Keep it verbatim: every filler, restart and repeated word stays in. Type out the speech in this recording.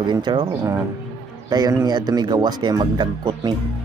Adventure. Oh. Dayon mi adto mi gawas kay magdagkot mi.